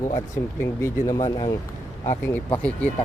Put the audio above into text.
At simpleng video naman ang aking ipakikita.